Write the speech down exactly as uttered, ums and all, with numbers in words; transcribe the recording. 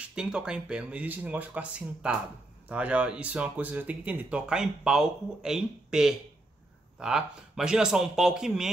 Tem que tocar em pé, não existe esse negócio de tocar sentado, tá? Já, isso é uma coisa que você já tem que entender. Tocar em palco é em pé, tá? Imagina só um palco imenso.